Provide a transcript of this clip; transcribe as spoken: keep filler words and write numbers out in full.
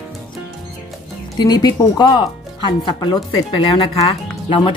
ทีนี้พี่ปูก็หั่นสับปะรดเสร็จไปแล้วนะคะเรามา